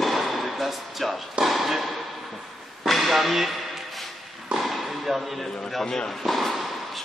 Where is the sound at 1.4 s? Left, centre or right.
Centre.